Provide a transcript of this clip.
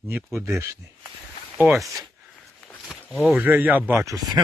Нікудишній. Ось. О, вже я бачу.